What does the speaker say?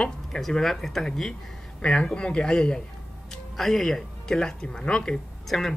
Que así, ¿verdad? Estas de aquí me dan como que ay, ay, ay. Ay, ay, ay, qué lástima, ¿no? Que sea una